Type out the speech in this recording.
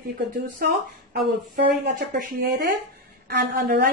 If you could do so, I will very much appreciate it. And on the right